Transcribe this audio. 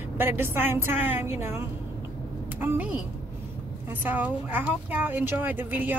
But at the same time, you know, I'm me. And so I hope y'all enjoyed the video.